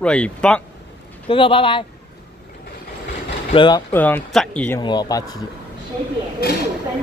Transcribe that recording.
瑞芳，哥哥拜拜。瑞芳站已经通过879。 10:05。